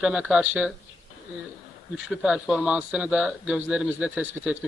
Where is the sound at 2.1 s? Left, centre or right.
Centre.